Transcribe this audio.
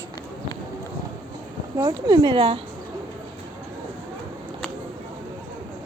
Gördün mü Mira?